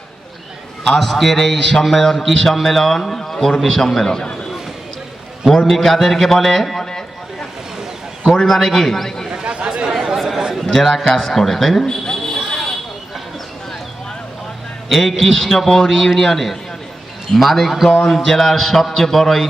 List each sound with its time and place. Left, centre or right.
0.9 s a man's voice: centre
5.5 s a man's voice: centre
8.3 s a man's voice: centre
9.3 s chatter: right
10.2 s a sound: centre
10.7 s a man's voice: centre
11.9 s a sound: centre
14.8 s a man's voice: centre